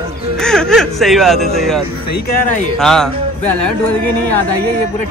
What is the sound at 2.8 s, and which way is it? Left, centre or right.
Speech, centre.